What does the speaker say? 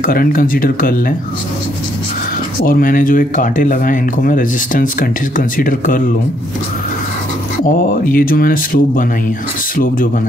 Current consider कर लें और मैंने जो एक कांटे लगाए इनको मैं रेजिस्टेंस कंसीडर कर लूँ, और ये जो मैंने स्लोप बनाई है, स्लोप जो बनाई।